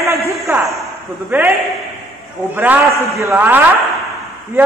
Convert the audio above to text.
De cá, tudo bem? O braço de lá e a